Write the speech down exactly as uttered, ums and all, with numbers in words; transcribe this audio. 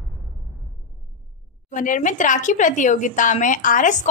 स्वनिर्मित राखी प्रतियोगिता में आर एस।